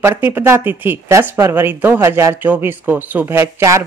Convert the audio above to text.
प्रतिपदा तिथि 10 फरवरी 2024 को सुबह 4।